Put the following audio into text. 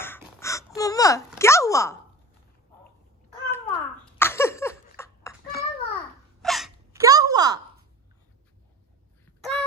मम्मा क्या हुआ? क्या हुआ?